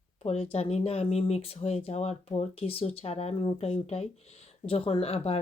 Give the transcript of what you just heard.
পরে জানি না আমি মিক্স হয়ে যাওয়ার পর কিছু ছাড়া আমি উঠাই উঠাই যখন আবার।